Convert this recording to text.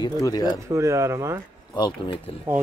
4,5. 4,5 ha. 6 metrlik.